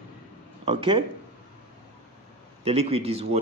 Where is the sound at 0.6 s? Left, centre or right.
Centre.